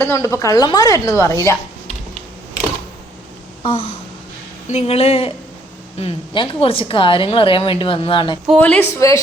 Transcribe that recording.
ഇപ്പോൾ കള്ളന്മാർ വരുന്നതും അറിയില്ല. ആ, നിങ്ങൾ ഞങ്ങൾക്ക് കുറച്ച് കാര്യങ്ങൾ അറിയാൻ വേണ്ടി വന്നതാണ്. പോലീസ് വേഷം.